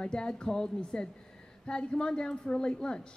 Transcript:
My dad called and he said, "Patty, come on down for a late lunch."